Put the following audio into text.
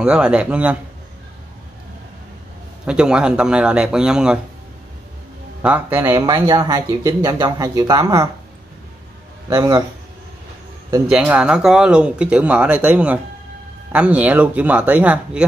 Rất là đẹp luôn nha. Nói chung ngoại hình tầm này là đẹp rồi nha mọi người. Đó, cây này em bán giá là 2,9 triệu, giảm trong 2,8 triệu ha. Đây mọi người. Tình trạng là nó có luôn một cái chữ M ở đây tí mọi người. Ấm nhẹ luôn chữ M tí ha. Với cái